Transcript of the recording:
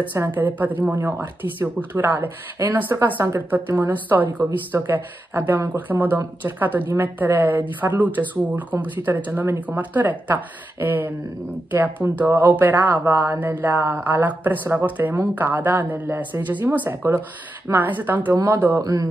Anche del patrimonio artistico-culturale e nel nostro caso anche il patrimonio storico, visto che abbiamo in qualche modo cercato di far luce sul compositore Gian Domenico Martoretta, che appunto operava presso la corte dei Moncada nel XVI secolo, ma è stato anche un modo